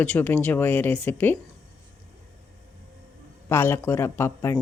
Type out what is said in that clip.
చూపించబోయే రెసిపీ పాలకూర పప్పు అండి.